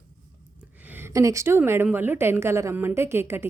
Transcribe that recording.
Next madam వాళ్ళు 10 కల్లా రమ్మంటే కేక్ కటింగ్.